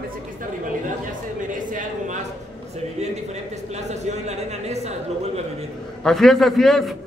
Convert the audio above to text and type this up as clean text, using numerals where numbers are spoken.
Parece que esta rivalidad ya se merece algo más. Se vivió en diferentes plazas y hoy la Arena Neza lo vuelve a vivir. Así es, así es.